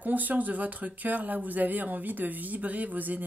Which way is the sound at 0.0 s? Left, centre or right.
Right.